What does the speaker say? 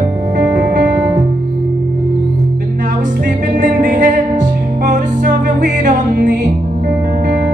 But now we're sleeping in the edge, oh, there's something we don't need.